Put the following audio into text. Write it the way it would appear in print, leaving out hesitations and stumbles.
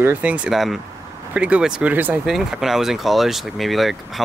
Things, and I'm pretty good with scooters, I think. When I was in college, like maybe like how